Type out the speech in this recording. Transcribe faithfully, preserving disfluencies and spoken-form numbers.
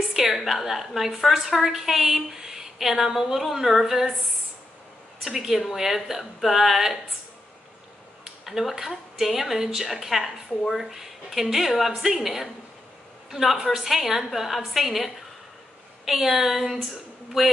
Scared about that. My first hurricane, and I'm a little nervous to begin with, but I know what kind of damage a Cat four can do. I've seen it. Not firsthand, but I've seen it. And with